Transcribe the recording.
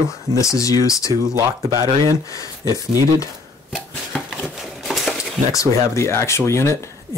And this is used to lock the battery in if needed. Next we have the actual unit.